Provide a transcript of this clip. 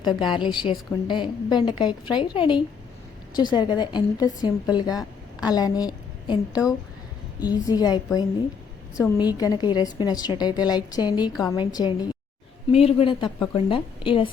గార్లిష్ చేసుకుంటే బెండకాయ fry ready. చూసారు కదా ఎంత సింపుల్గా అలానే ఎంతో ఈజీగా అయిపోయింది. సో మీకు కనుక ఈ రెసిపీ నచ్చినట్టయితే లైక్ చేయండి, కామెంట్ చేయండి. మీరు కూడా తప్పకుండా ఇలా.